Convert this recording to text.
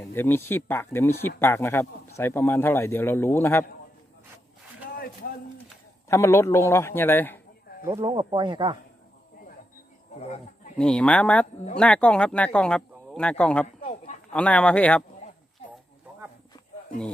เดี๋ยวมีขี้ปากเดี๋ยวมีขี้ปากนะครับใส่ประมาณเท่าไหร่เดี๋ยวเรารู้นะครับ ถ้ามันลดลงเหรอเนี่ยอะไร ลดลงกับปล่อยแหกะ นี่มาหน้ากล้องครับ หน้ากล้องครับ หน้ากล้องครับ เอาหน้ามาพี่ครับ นี่